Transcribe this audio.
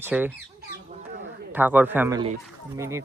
છે Thakor family mini.